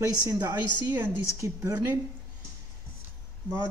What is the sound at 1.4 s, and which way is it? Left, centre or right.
Speech, right.